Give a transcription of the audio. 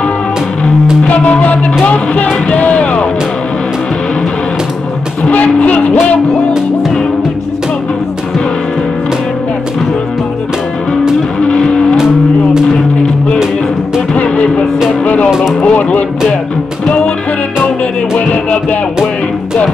Come on, ride the ghost train now. Specters, werewolves, and witches come to this ghost train. Stand passengers by the number. Have your tickets, please. The Grim Reaper said, but all aboard with death. No one could have known that it would end up that way. That